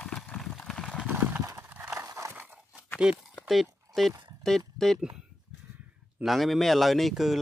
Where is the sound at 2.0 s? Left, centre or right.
Right.